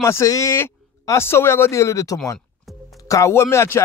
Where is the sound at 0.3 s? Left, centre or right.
Left.